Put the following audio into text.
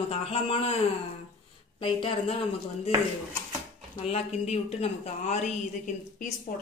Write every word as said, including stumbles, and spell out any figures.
நமக்கு அகலமான லைட்டாக இருந்தால் நமக்கு வந்து நல்லா கிண்டி விட்டு நமக்கு ஆறி இது கிண் பீஸ் போடுற.